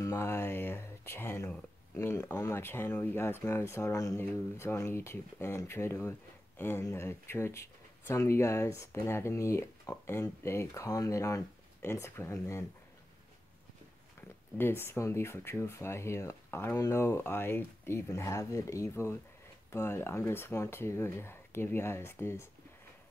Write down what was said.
My channel. I mean, on my channel, you guys remember saw it on the news, on YouTube and Twitter and Twitch. Some of you guys been adding me and they comment on Instagram, and this is gonna be for truth right here. I don't know I even have it either, but I just want to give you guys this.